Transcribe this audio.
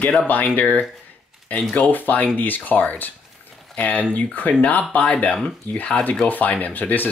Get a binder and go find these cards. And you could not buy them, you had to go find them. So this is